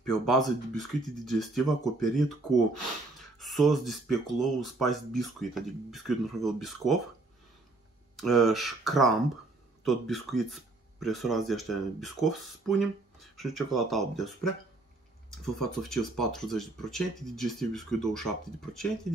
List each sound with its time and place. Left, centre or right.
0.0 s speech: centre
8.2 s speech: centre
15.7 s speech: centre